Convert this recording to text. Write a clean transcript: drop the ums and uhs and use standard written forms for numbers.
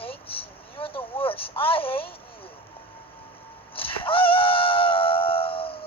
Hate you. You're the worst. I hate you. Ah!